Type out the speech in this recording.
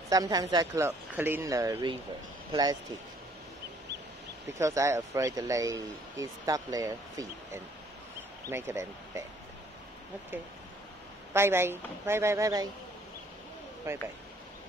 Sometimes I clean the river plastic because I afraid they is stuck their feet and make them bad. Okay. Bye bye. Bye bye bye bye. Bye bye.